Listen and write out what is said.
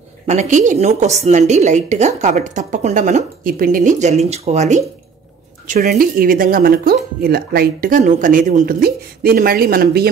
మనకి నూకు వస్తుందండి లైట్గా, కాబట్టి తప్పకుండా మనం ఈ పిండిని జల్లించుకోవాలి. చూడండి, ఈ విధంగా మనకు ఇలా లైట్గా నూకు అనేది ఉంటుంది. దీన్ని మళ్ళీ మనం బియ్యం